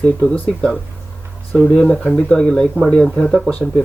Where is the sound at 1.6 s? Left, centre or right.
Centre.